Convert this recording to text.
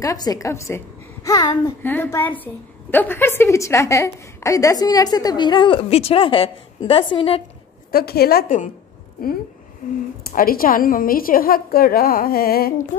कब से, कब से? हम दोपहर से। दोपहर से बिछड़ा है, अभी 10 मिनट से तो बिछड़ा है, 10 मिनट तो खेला तुम। और ईशान मम्मी से हक कर रहा है।